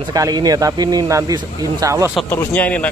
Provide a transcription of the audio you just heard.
Sekali ini ya, tapi ini nanti insya Allah seterusnya ini.